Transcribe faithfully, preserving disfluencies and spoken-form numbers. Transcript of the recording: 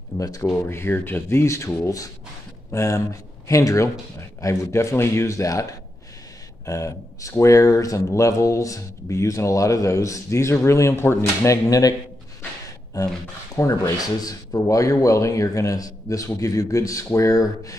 And let's go over here to these tools. Um, hand drill, I would definitely use that. Uh, squares and levels, be using a lot of those. These are really important, these magnetic um, corner braces for while you're welding. You're gonna, this will give you a good square.